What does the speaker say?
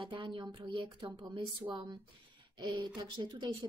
Zadaniom, projektom, pomysłom. Także tutaj się